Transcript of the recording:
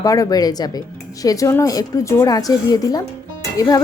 আবারও বেড়ে যাবে, সেজন্য একটু জোর আঁচে দিয়ে দিলাম। এভাবে।